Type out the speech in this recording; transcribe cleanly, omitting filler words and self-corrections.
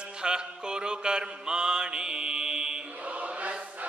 कुरु कर्माणि।